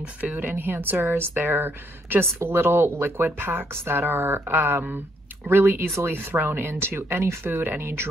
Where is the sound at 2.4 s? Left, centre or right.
Right.